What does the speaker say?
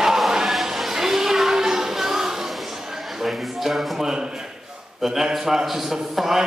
Ladies and gentlemen, the next match is the final.